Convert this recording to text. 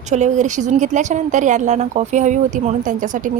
छोले वगैरे शिजून घेतल्याच्या नंतर यांना ना कॉफी हवी होती, म्हणून त्यांच्यासाठी मी.